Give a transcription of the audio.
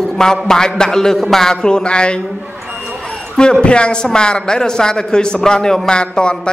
មកបាយដាក់លើក្បាលខ្លួនឯង វាភាំងស្មារតី ដោយសារតែឃើញសម្រស់នេះមកតន។